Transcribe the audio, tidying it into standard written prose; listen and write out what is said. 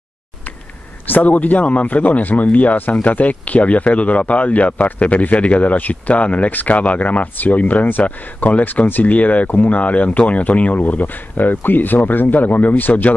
Stato quotidiano a Manfredonia, siamo in via Santa Tecchia, via Fedo della Paglia, parte periferica della città, nell'ex cava Gramazio, in presenza con l'ex consigliere comunale Antonio Tonino Lurdo. Qui siamo presentati, come abbiamo visto già